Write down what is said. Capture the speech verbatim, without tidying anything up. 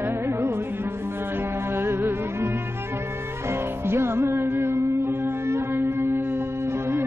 Oynarım. Yanarım, yanarım.